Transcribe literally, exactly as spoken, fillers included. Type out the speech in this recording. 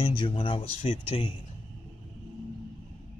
Engine when I was fifteen.